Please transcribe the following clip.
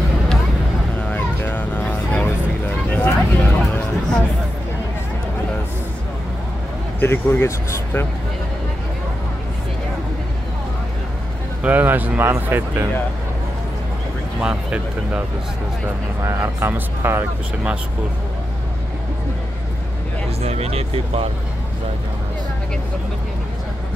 Mana aytdi, ana gavuzliklarda, xullas, перекур ga chiqishibdi. Ular mana shu Manhattanda biz, do'stlar, mana orqamiz park, o'sha mashhur знаменитый парк сзади у нас.